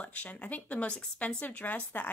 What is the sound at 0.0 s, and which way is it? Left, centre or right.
A woman's voice, left.